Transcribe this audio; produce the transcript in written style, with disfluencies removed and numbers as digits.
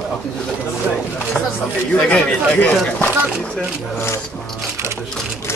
Again, again. যারা।